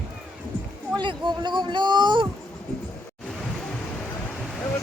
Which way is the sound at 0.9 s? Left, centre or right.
Right.